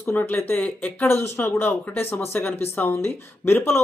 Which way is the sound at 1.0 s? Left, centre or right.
Left.